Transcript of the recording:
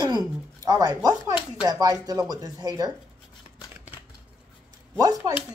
All right, what's Pisces' advice dealing with this hater? What's Pisces'